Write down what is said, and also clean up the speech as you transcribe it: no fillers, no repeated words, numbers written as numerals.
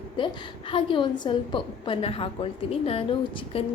ಹಾಗೆ ಒಂದು ಸ್ವಲ್ಪ ಉಪ್ಪನ್ನು ಹಾಕ್ಕೊಳ್ತೀನಿ ನಾನು. ಚಿಕನ್.